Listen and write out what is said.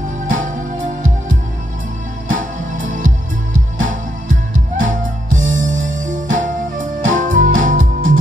(no speech)